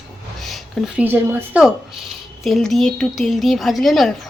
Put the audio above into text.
কারণ ফ্রিজের মাছ তো, একটু তেল দিয়ে ভাজলে না।